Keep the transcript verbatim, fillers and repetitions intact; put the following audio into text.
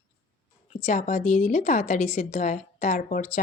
চাপা দিয়ে দিলে তাড়াতাড়ি সেদ্ধ হয়। তারপর।